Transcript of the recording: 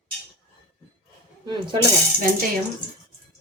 சொல்லுங்க. வெந்தயம்.